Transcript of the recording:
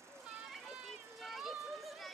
Ay, zeytinyağı getirmişler.